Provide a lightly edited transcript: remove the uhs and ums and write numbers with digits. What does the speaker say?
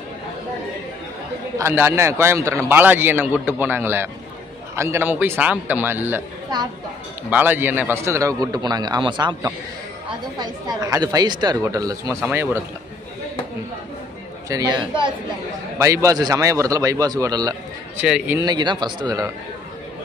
அந்த அண்ணன் கோயம்புத்தூர் அண்ணன் பாலாஜி அண்ணன் கூப்பிட்டு போனாங்களே, அங்கே நம்ம போய் சாப்பிட்டோமா? இல்லை, பாலாஜி அண்ணன் ஃபஸ்ட்டு தடவை கூப்பிட்டு போனாங்க. ஆமாம், சாப்பிட்டோம். அது 5 ஸ்டார் ஹோட்டலில், சும்மா சமயபுரத்தில். சரியா? பைபாஸ் சமயபுரத்தில் பைபாஸ் ஹோட்டலில். சரி, இன்றைக்கி தான் ஃபஸ்ட்டு தடவை.